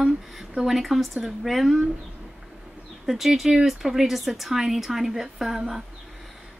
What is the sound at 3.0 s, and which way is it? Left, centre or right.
A woman's voice, centre.